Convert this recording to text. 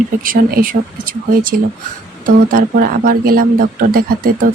Infection এইসব কিছু হয়েছিল। তো তারপর আবার গেলাম ডক্টর দেখাতে। তো।